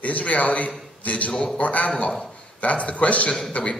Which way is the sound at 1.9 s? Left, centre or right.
Left.